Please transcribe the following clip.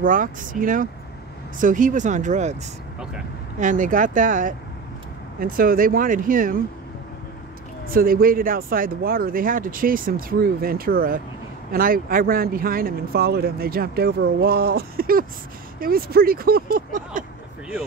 Rocks, you know? So he was on drugs. Okay. And they got that. And so they wanted him. So they waited outside the water. They had to chase him through Ventura. And I ran behind him and followed him. They jumped over a wall. It was pretty cool. Wow, good for you.